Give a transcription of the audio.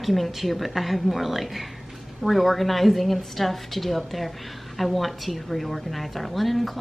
Vacuuming too, but I have more like reorganizing and stuff to do up there. I want to reorganize our linen closet.